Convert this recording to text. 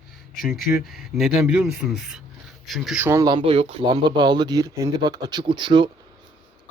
Çünkü neden biliyor musunuz? Çünkü şu an lamba yok. Lamba bağlı değil. Hem de bak açık uçlu.